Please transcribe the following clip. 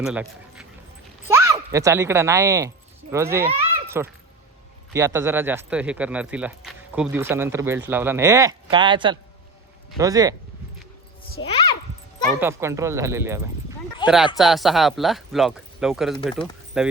लागतं. हे चाल इकडं. नाही रोजे, सोड. ती आता जरा जास्त हे करणार, तिला खूप दिवसानंतर बेल्ट लावला ना. हे काय, चल रोजे. Out of control झालेली आहे. तर आजचा असा हा आपला ब्लॉग. लवकरच भेटू नवीन.